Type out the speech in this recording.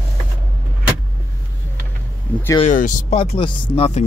Interior is spotless, nothing